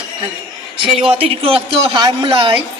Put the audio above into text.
সেই অতর্কিত হামলায়।